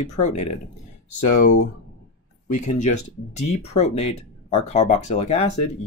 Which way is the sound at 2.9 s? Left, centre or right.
Left.